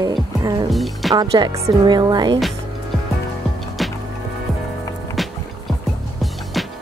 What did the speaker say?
Objects in real life.